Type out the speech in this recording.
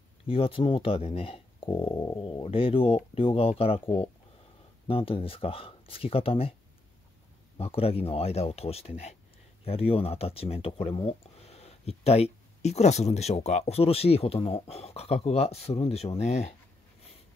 油圧モーターでね、こう、レールを両側からこう、なんていうんですか、突き固め、枕木の間を通してね、やるようなアタッチメント、これも一体いくらするんでしょうか。恐ろしいほどの価格がするんでしょうね。